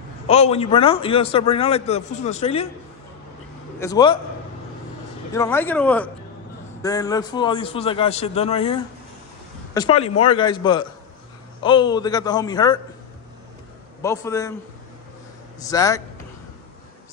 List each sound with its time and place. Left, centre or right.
0.3 s a man's voice: centre
3.8 s a man's voice: centre
5.3 s a man's voice: centre
9.8 s a man's voice: centre
14.0 s a man's voice: centre
15.6 s a man's voice: centre